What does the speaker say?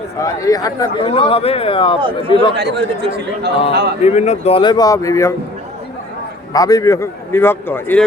এই হাটটা বিভিন্নভাবে বিভক্ত, বিভিন্ন দলে বা ভাবে বিভক্ত।